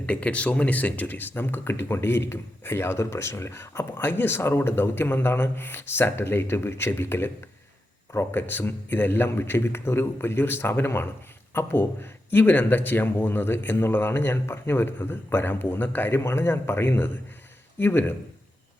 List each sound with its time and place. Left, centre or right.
0.0 s speech: centre